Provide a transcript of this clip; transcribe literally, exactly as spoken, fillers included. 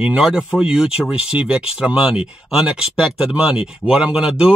In order for you to receive extra money, unexpected money, what I'm gonna do?